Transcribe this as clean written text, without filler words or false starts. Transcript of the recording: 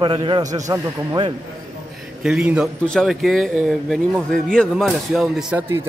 Para llegar a ser santo como él. Qué lindo. Tú sabes que venimos de Viedma, la ciudad donde Zatti